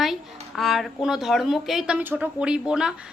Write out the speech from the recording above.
আর কোনো ধর্মকেই তো আমি ছোট করিব না।